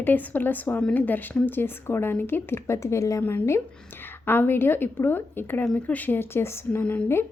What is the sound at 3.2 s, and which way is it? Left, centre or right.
A woman's voice, left.